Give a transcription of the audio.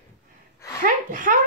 How